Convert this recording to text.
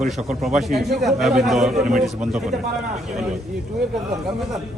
করি সকল প্রবাসী বৃন্দ রেমিটেন্স বন্ধ করবেন। ধন্যবাদ।